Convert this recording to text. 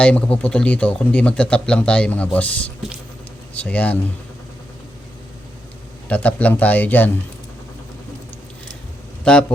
Tayo magpuputol dito, kundi magtatap lang tayo, mga boss. So yan. Tatap lang tayo dyan. Tapos